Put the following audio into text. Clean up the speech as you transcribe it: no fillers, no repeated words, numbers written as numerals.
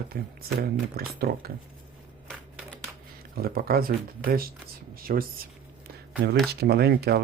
Це не про строки. Але показують десь щось невеличке, маленьке, але.